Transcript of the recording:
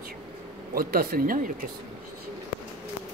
어디다 쓰느냐? 이렇게 쓰는 거지.